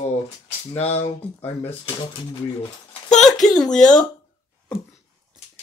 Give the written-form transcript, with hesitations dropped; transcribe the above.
Oh, now I missed the fucking wheel. Fucking wheel!